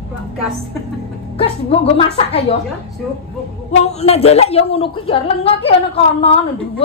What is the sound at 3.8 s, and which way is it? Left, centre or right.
A woman's voice, left.